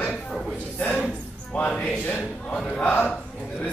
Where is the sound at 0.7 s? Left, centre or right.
Left.